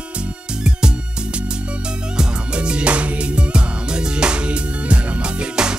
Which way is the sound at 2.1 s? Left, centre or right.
Right.